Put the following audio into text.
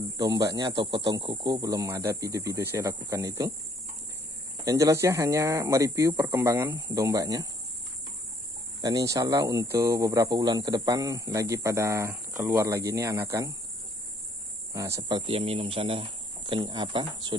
Dombanya atau potong kuku belum ada video-video saya lakukan itu. Yang jelasnya hanya mereview perkembangan dombanya. Dan insya Allah untuk beberapa bulan ke depan lagi pada keluar lagi ini anakan. Nah, seperti yang minum sana.